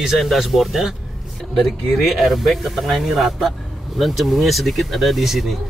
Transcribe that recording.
Desain dashboardnya dari kiri airbag ke tengah ini rata dan cembungnya sedikit ada di sini.